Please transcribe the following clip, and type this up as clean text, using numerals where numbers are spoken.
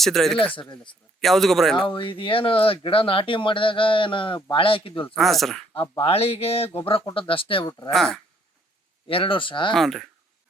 ಇಲ್ಲ ಸರ್, ಇಲ್ಲ ಸರ್. ಯಾವ್ದು ಗೊಬ್ಬರ ಇಲ್ಲ? ನಾವು ಇದೇನು ಗಿಡ ನಾಟಿ ಮಾಡಿದಾಗ ಏನು ಬಾಳೆ ಹಾಕಿದ್ವಲ್ಲ ಸರ್, ಸರ್. ಆ ಬಾಳಿಗೆ ಗೊಬ್ಬರ ಕೊಟ್ಟದ್ದು ಅಷ್ಟೇ ಬಿಟ್ರೆ 2 ವರ್ಷ. ಹಾಂ ರೀ.